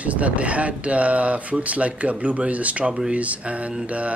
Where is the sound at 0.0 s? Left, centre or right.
Right.